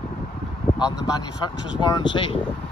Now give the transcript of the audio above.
On the manufacturer's warranty.